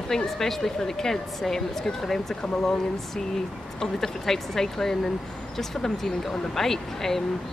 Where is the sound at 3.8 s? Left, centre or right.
Centre.